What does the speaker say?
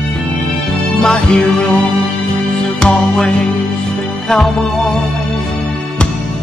My heroes have always been cowboys.